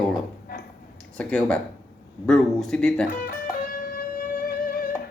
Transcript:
สเกลแบบบลูส์นิดๆนะ